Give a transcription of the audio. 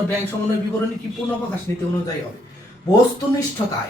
Bank সমন্বয় বিবরণী কি পূর্ণ প্রকাশ নীতি অনুযায়ী হবে। বস্তুনিষ্ঠতা।